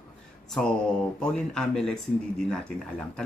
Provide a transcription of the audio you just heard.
So, Pauline Amelinckx, hindi din natin alam.